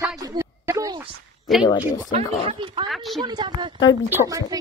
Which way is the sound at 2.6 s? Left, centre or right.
Right.